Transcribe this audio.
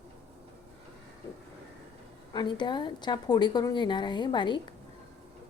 आणि त्याच्या फोडी करून घेणार आहे बारीक.